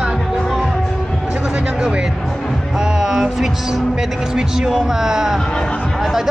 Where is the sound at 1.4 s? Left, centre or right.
Centre.